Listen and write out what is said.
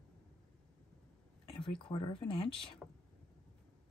Every quarter of an inch.